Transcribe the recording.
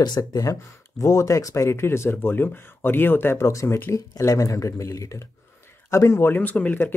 कर सकते हैं वो होता है expiratory reserve volume, और ये होता है अप्रॉक्सीमेटली 1100 मिलीलीटर। अब इन वॉल्यूम्स को मिलकर के